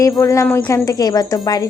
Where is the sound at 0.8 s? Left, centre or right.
Left.